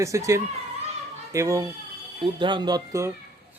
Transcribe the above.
এসেছেন এবং উদ্ধারণ দত্ত।